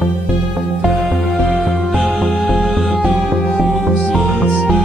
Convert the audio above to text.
Pełne duchów złych.